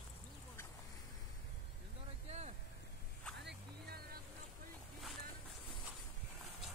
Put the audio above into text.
Eldor aka, ana kiyimlarni rasmini olib qo'ying, kiyimlarni.